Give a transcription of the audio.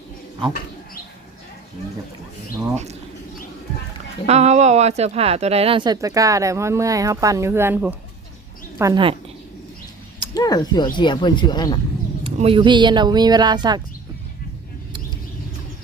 เอา นี่จะปวดเนาะ เอาเขาบอกว่าเสื้อผ้าตัวใดนั่นใส่ตะกร้าได้เพราะเมื่อยเขาปั่นอยู่เพื่อนผู้ ปั่นให้ น่าเสือเสียเพิ่นเสือนั่นน่ะ มาอยู่พี่เย็นเราบ่มีเวลาซัก